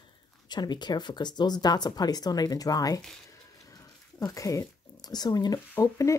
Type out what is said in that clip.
I'm trying to be careful because those dots are probably still not even dry. Okay, so when you open it,